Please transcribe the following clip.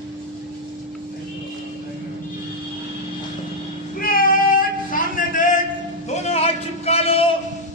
सामने देख, दोनों हाथ चिपका लो।